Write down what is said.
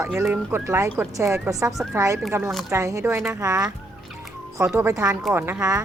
อย่าลืมกดไลค์ กดแชร์ กด Subscribe เป็นกำลังใจให้ด้วยนะคะ ขอตัวไปทานก่อนนะคะ